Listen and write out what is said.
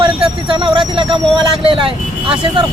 पर्यंत तिचा नवरा तिला गमवावा लागलेला आहे. असे जर.